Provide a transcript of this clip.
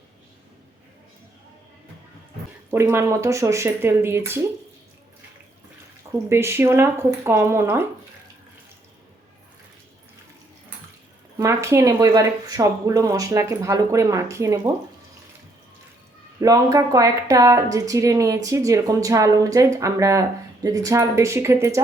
পরিমাণ মতো সর্ষের তেল দিয়েছি, খুব বেশিও না খুব কমও নয়। মাখিয়ে নেব এবারে সবগুলো মশলাকে ভালো করে মাখিয়ে নেব। লঙ্কা কয়েকটা যে চিড়ে নিয়েছি, যেরকম ঝাল অনুযায়ী, আমরা যদি ঝাল বেশি খেতে চাই।